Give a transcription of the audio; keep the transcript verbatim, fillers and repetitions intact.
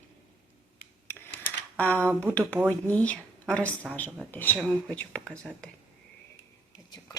Буду по одній розсаджувати. Ще вам хочу показати цю.